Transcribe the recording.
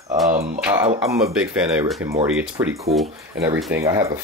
I'm a big fan of Rick and Morty. It's pretty cool and everything. I have a